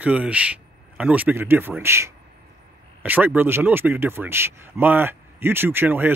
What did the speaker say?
Because I know it's making a difference. That's right, brothers. I know it's making a difference. My YouTube channel has